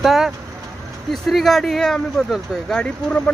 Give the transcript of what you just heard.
आता तिसरी गाडी हे आम्ही बदलतोय. गाडी पूर्णपणे.